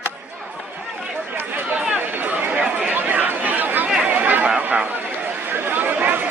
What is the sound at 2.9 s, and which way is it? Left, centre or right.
Chatter, right.